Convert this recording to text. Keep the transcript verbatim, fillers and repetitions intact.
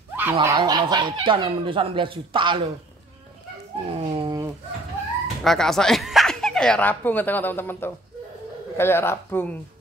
Malah ono edan yang mending enam belas juta loh. Hmm. Kakak saya kayak rabung teman-teman tuh. Kayak rabung.